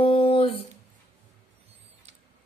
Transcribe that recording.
Nose.